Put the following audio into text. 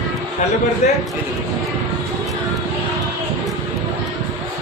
Hello कर दे।